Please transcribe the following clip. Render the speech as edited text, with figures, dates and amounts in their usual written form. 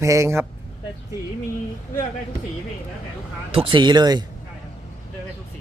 พงครับ แต่สีมีเลือกได้ทุกสีพี่แล้วแต่ลูกค้า ทุกสีเลย ใช่ครับเลือกได้ทุกสี